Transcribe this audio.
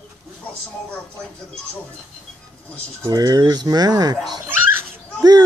We brought some over our flame to those children. Where's Max? There.